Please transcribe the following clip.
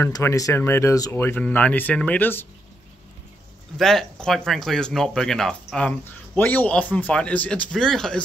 120 centimeters or even 90 centimeters. That, quite frankly, is not big enough. What you'll often find is it's